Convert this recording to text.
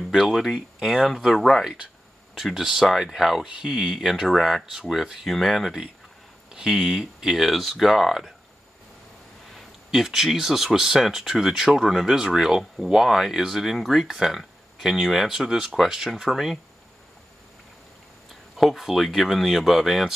Ability and the right to decide how he interacts with humanity. He is God. If Jesus was sent to the children of Israel, why is it in Greek then? Can you answer this question for me? Hopefully, given the above answer,